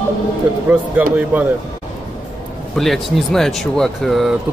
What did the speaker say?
Это просто говно ебаное. Блять, не знаю, чувак, тут.